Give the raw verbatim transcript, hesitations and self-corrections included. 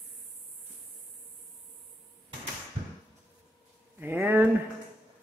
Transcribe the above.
And